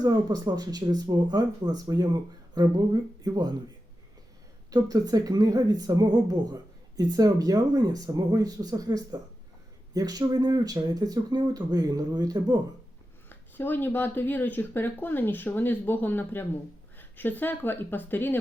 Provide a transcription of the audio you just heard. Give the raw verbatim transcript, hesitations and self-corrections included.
Пославши через свого ангела своєму рабові Іванові. Тобто це книга від самого Бога, і це об'явлення самого Ісуса Христа. Якщо ви не вивчаєте цю книгу, то ви ігноруєте Бога. Сьогодні багато віруючих переконані, що вони з Богом напряму, що церква і пастирі не